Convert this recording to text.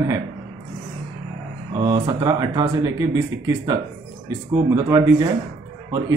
है 17-18 से लेके 20-21 तक, इसको मुदतवाढ दी जाए और।